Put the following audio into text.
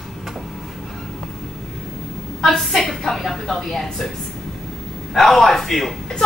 I'm sick of coming up with all the answers. How I feel. It's